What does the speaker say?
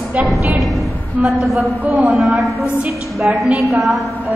Expected मुतवक्को होना, to sit बैठने का।